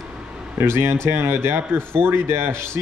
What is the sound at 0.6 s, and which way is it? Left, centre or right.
A man's voice, right.